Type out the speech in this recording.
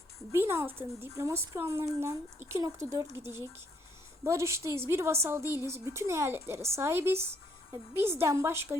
1000 altın diplomasi puanlarından 2.4 gidecek. Barıştayız, bir vasal değiliz. Bütün eyaletlere sahibiz. Bizden başka.